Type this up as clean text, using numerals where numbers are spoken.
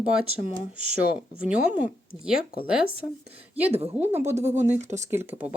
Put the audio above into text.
Бачимо, що в ньому є колеса, є двигун або двигуни, хто скільки побачив.